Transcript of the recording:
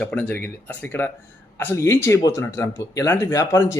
చెప్పడం జరిగింది. అసలు ఇక్కడ అసలు ఏం చేయబోతున్నారు ట్రంప్, ఎలాంటి వ్యాపారం?